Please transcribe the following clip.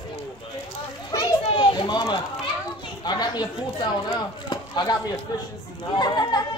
Hey, Mama, I got me a pool towel now. I got me a fishes and all that.